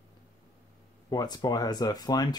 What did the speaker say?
White Spy has a flame.